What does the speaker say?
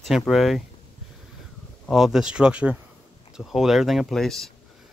Temporary, all this structure to hold everything in place.